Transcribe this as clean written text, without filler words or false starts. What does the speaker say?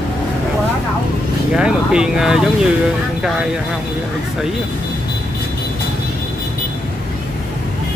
Gái mà khiêng giống như con trai đàn ông liệt sĩ.